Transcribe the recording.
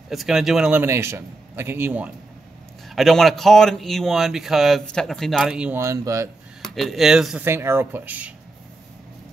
It's going to do an elimination, like an E1. I don't want to call it an E1 because it's technically not an E1, but it is the same arrow push.